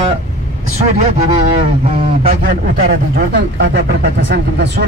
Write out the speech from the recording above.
Suriah di bagian utara di Jordan ada perbatasan dengan Suriah.